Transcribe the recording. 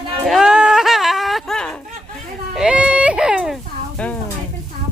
เอ๊ะ สาวที่สมัยเป็นสาว